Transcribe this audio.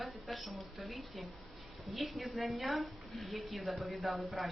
21 столітті їхні знання, які заповідали пращури,